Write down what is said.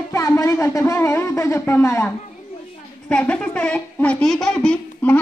ଆମରି କର୍ତ୍ତବ୍ୟ ହଉ ଜପମାଳା। ସର୍ବଶେଷରେ ମୁଁ ଏତିକି କହିବି।